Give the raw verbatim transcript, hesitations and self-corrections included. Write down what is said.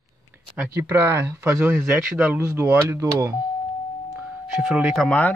Aqui para fazer o reset da luz do óleo do Chevrolet Camaro.